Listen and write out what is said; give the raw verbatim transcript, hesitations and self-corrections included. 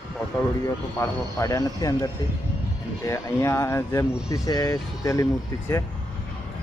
Photo video તો પાડવા પાડ્યા નથી અંદરથી, કેમ કે અહીંયા જે મૂર્તિ છે એ સૂતેલી મૂર્તિ છે.